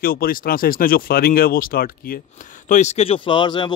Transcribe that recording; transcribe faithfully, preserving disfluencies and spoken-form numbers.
के ऊपर इस तरह से इसने जो फ्लावरिंग है वो स्टार्ट की है। तो इसके जो फ्लावर्स हैं वो।